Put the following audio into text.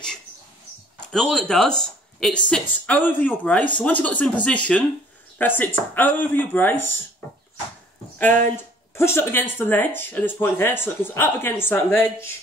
And all it does, it sits over your brace. So once you've got this in position, that sits over your brace and pushes up against the ledge at this point here. So it goes up against that ledge.